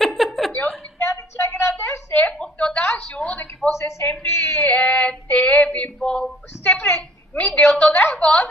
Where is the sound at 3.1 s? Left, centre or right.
Left.